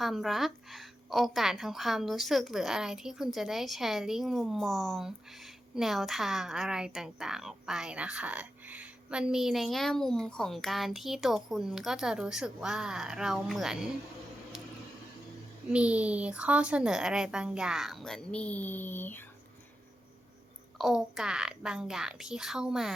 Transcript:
ความรัก โอกาสทางความรู้สึกหรืออะไรที่คุณจะได้sharing มุมมอง แนวทางอะไรต่างๆออกไปนะคะ มันมีในแง่มุมของการที่ตัวคุณก็จะรู้สึกว่าเราเหมือน มีข้อเสนออะไรบางอย่าง เหมือนมี โอกาสบางอย่างที่เข้ามา